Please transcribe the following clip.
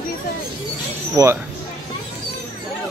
What?